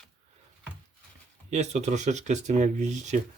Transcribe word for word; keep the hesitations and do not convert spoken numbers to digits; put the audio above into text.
Jest to troszeczkę z tym, jak widzicie,